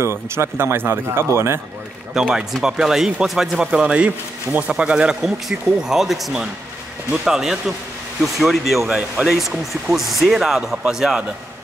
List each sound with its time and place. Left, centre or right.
0.0 s speech: right
2.1 s speech: centre